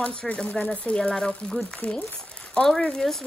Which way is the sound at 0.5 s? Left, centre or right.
Left.